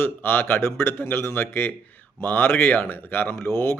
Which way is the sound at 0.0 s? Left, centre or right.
Left.